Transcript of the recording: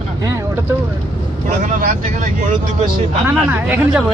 হ্যাঁ, ওটা তো না না না, এখানে যাবো।